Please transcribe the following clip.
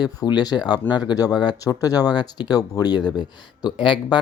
ফুল এসে আপনার জবা গাছ, ছোট্ট জবা গাছটিকেও ভরিয়ে দেবে। তো একবার।